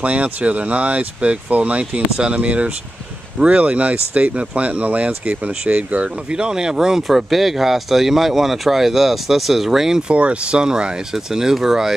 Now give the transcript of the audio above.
Plants here, they're nice, big, full, 19 centimeters. Really nice statement plant in the landscape in a shade garden. If you don't have room for a big hosta, you might want to try this. This is Rainforest Sunrise. It's a new variety.